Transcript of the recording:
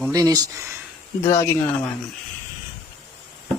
Linis, dragging na naman.